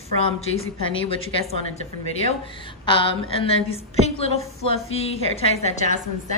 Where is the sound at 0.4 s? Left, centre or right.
Left.